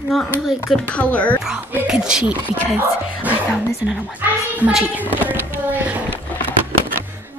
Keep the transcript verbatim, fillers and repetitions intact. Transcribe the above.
Not really good color. Probably could cheat because I found this and I don't want this. I'm gonna cheat.